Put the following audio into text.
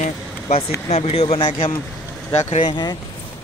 बस इतना वीडियो बना के हम रख रहे हैं।